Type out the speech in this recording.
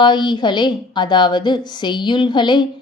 அதாவது செய்யுள்களே.